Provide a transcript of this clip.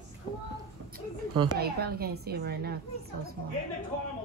Huh? You probably can't see it right now 'cause it's so small.